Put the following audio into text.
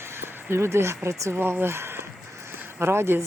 Люди працювали в радість.